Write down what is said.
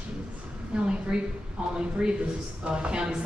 Only three of the counties.